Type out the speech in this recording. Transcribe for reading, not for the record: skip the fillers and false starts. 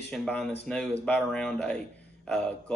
Buying this new is about around a